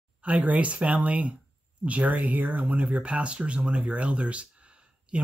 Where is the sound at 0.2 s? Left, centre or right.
Right.